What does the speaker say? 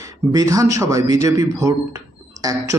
বিধানসভায় BJP vote.